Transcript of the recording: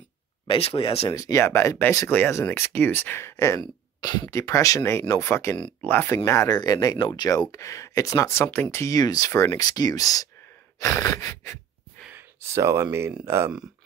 Basically as an excuse. And depression ain't no fucking laughing matter. It ain't no joke. It's not something to use for an excuse. So, I mean,